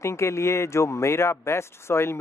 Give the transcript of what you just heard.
के लिए जो मेरा बेस्ट सॉइल।